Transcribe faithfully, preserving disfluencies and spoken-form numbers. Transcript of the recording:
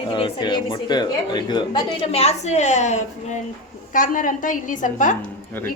Okay, ಮೊಟ್ಟೆ, egg. ಮತ್ತು ಇದು ಮ್ಯಾಥ್ಸ್ ಕಾರ್ನರ್ ಅಂತ ಇಲ್ಲಿ ಸ್ವಲ್ಪ. ವೆರಿ.